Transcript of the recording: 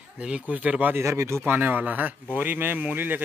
लेकिन कुछ देर बाद इधर भी धूप आने वाला है। बोरी में मूली लेके।